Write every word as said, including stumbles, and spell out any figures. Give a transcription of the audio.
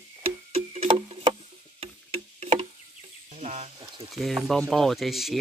Chế bom bao chế xí.